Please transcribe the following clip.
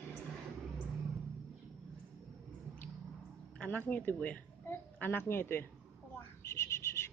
Anaknya itu, Bu, ya? Anaknya itu ya? Ya.